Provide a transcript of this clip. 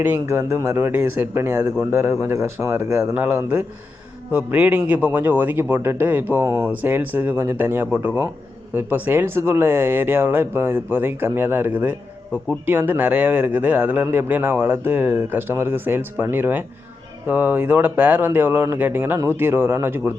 ப்ரீடிங்க்கு வந்து மறுபடியும் செட் பண்ணி அது கொண்டு வரது கொஞ்சம் கஷ்டமாக இருக்குது. அதனால வந்து இப்போ ப்ரீடிங்க்கு இப்போ கொஞ்சம் ஒதுக்கி போட்டுட்டு இப்போது சேல்ஸுக்கு கொஞ்சம் தனியாக போட்டிருக்கோம். இப்போ சேல்ஸுக்கு உள்ள ஏரியாவில் இப்போ இப்போதைக்கு கம்மியாக தான் இருக்குது. இப்போ குட்டி வந்து நிறையாவே இருக்குது. அதுலேருந்து எப்படியும் நான் வளர்த்து கஸ்டமருக்கு சேல்ஸ் பண்ணிடுவேன். ஸோ இதோட பேர் வந்து எவ்வளோன்னு கேட்டிங்கன்னா 120 ரூபான்னு வச்சு.